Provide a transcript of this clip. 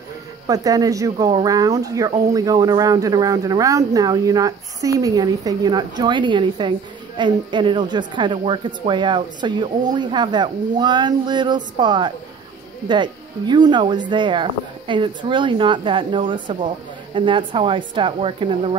But then as you go around, you're only going around and around and around now. You're not seaming anything, you're not joining anything, and it'll just kind of work its way out. So you only have that one little spot that you know is there, and it's really not that noticeable. And that's how I start working in the